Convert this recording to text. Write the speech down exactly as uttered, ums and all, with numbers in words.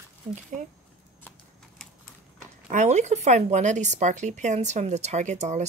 Okay. I only could find one of these sparkly pens from the Target dollar.